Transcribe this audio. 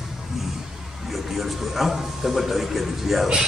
Y lo que yo les puedo... Ah, tengo el tabique desviado.